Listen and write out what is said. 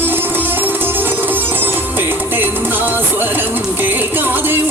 പെട്ടെന്നാ സ്വരം കേൾക്കാതെ.